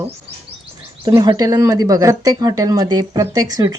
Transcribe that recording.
तुम्ही हॉटेलांमध्ये बघा, प्रत्येक हॉटेलमध्ये प्रत्येक स्वीट.